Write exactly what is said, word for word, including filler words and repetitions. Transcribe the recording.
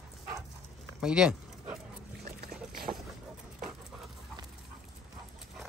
What are you doing?